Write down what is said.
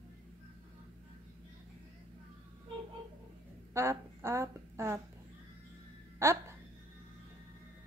Up, up, up, up.